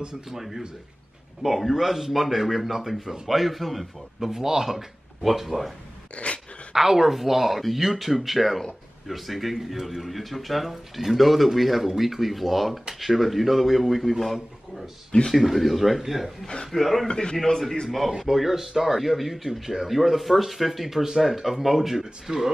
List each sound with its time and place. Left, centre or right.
0.0 s speech: centre
0.4 s a man's voice: centre
6.1 s dog: left
6.7 s a man's voice: centre
17.1 s a man's voice: left
17.5 s a man's voice: centre
18.1 s speech: centre